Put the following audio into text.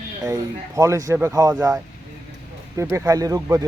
এই ফল হিসেবে খাওয়া যায়। পেঁপে খাইলে রোগ ব্যাধি।